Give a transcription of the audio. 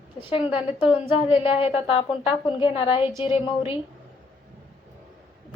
शेंगदाणे तळून झालेले आहेत. आता आपण टाकून घेणार आहे जिरे मोहरी.